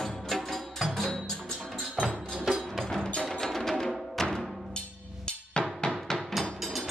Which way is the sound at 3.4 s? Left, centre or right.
Centre.